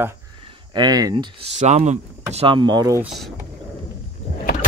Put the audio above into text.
And some models.